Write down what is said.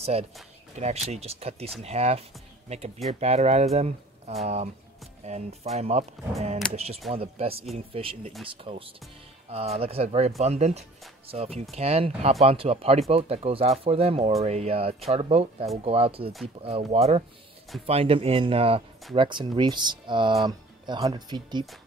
Said, you can actually just cut these in half, make a beer batter out of them, and fry them up, and it's just one of the best eating fish in the East Coast. Like I said, very abundant. So if you can, hop onto a party boat that goes out for them, or a charter boat that will go out to the deep water. You can find them in wrecks and reefs 100 feet deep.